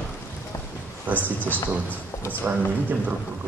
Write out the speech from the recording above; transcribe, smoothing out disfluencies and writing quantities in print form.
Простите, что вот мы с вами не видим друг друга.